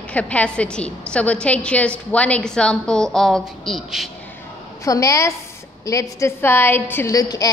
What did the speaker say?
capacity. So we'll take just one example of each. For mass, let's decide to look